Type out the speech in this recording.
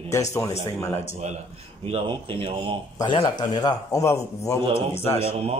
Quelles sont les 5 maladies? Voilà. Nous avons premièrement... Parlez à la caméra, on va voir votre visage. Premièrement